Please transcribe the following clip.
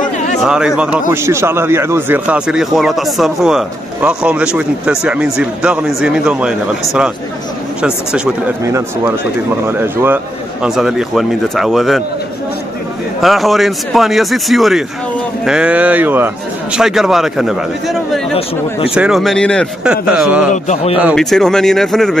Nhar-a aytmatneɣ kulci, in ca Allah ad yeɛdu zi rxas, الإخوان, wa tɛeṣṣbet wa. Aqa-wem da cwayt n ttasiɛ, minzi beddeɣ, minzi min d awem ɣa iniɣ, lḥesran. Bac ad nseqsa cwayt الأثمنة, nṣewwar cwayt aytmatneɣ الأجواء. Ad nẓar الإخوان min da tɛawaden. Aḥuri n Spanya, zid syurit. Aywa. Cḥal igga lbaraka-nni beɛda? 280,000. 280,000 n rbiɛ.